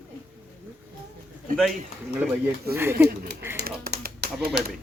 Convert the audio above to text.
എന്തായി? നിങ്ങൾ വയ്യെടുത്തത്. അപ്പോൾ ബൈ ബൈ.